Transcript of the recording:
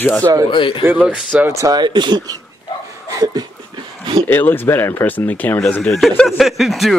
It looks so tight. It looks better in person. The camera doesn't do it justice. Dude.